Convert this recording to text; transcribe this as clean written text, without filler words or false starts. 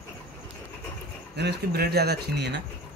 लेकिन इसकी ब्रेड ज़्यादा अच्छी नहीं है ना।